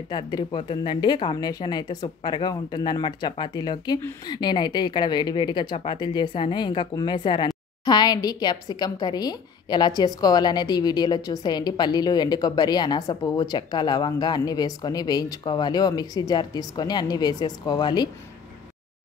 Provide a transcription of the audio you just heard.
అద్దరిపోతుందండి. Combination అయితే సూపర్గా ఉంటుందన్నమాట చపాతీలోకి. నేనైతే ఇక్కడ వేడివేడిగా చపాతీలు చేశాను, ఇంకా కుమ్మేశారు. హాయ్ అండి, క్యాప్సికమ్ కర్రీ ఎలా చేసుకోవాలనేది ఈ వీడియోలో చూసేయండి. పల్లీలు, ఎండు కొబ్బరి, అనాస పువ్వు, చెక్క, లవంగా అన్నీ వేసుకొని వేయించుకోవాలి. ఓ మిక్సీ జార్ తీసుకొని అన్నీ వేసేసుకోవాలి.